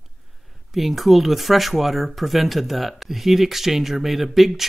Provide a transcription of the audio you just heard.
Being cooled with fresh water prevented that. The heat exchanger made a big